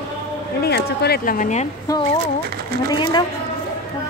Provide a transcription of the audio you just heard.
Hindi nga, chocolate laman yan. Oo. Patingin daw.